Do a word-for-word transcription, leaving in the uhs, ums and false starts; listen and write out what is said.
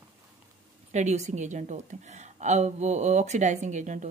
Reducing agent होते हैं, वो ऑक्सीडाइजिंग एजेंट।